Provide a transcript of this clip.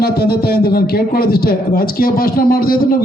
ತಂದೆ ತಾಯಿ ಅಂದ್ರೆ ನಾನು ಕೇಳ್ಕೊಳ್ಳೋದಿಷ್ಟೇ, ರಾಜಕೀಯ ಭಾಷಣ ಮಾಡದೇ ಇದ್ರು.